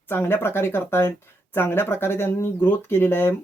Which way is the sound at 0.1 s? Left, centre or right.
Left.